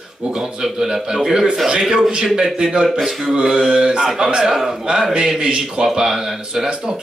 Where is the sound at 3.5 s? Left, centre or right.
Right.